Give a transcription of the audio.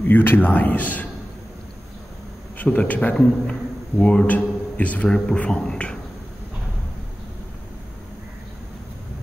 Utilize. So the Tibetan word is very profound.